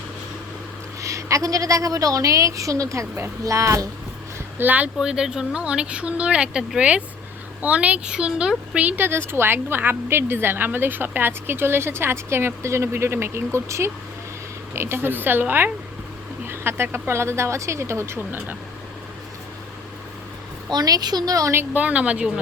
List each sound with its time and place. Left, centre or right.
1.0 s a woman's voice: right
4.5 s speech: right
4.9 s speech: centre
9.0 s speech: right
20.7 s speech: right
21.5 s speech: right